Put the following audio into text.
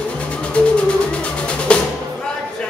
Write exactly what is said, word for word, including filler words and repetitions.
Blackjack.